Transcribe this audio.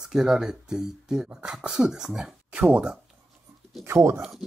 付けられていて、画数ですね。強打、強打。